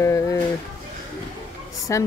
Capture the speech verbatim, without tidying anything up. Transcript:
Samedi.